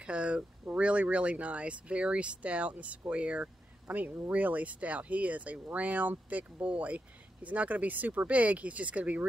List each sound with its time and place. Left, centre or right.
0.0 s speech: centre